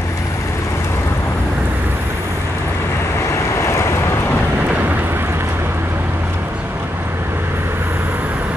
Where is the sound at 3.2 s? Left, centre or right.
Left.